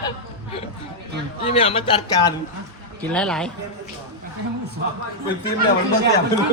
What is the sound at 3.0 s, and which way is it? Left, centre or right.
Speech, centre.